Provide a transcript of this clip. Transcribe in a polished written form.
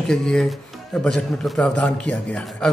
के लिए बजट में प्रावधान किया गया है।